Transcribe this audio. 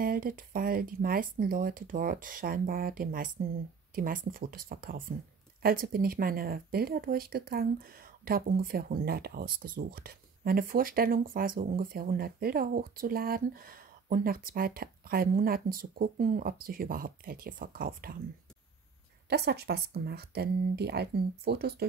Weil die meisten Leute dort scheinbar die meisten Fotos verkaufen. Also bin ich meine Bilder durchgegangen und habe ungefähr 100 ausgesucht. Meine Vorstellung war so ungefähr 100 Bilder hochzuladen und nach 2, 3 Monaten zu gucken, ob sich überhaupt welche verkauft haben. Das hat Spaß gemacht, denn die alten Fotos